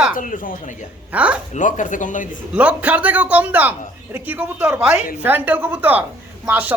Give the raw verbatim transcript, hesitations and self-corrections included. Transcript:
চললে সমস্যা নাই। হ্যাঁ, লক কাটছে কম দামে দিছি। লক্ষার থেকেও কম দাম। এটা কি কবুতর ভাই? ফ্যান্টেল কবুতর, মাশাআল্লাহ।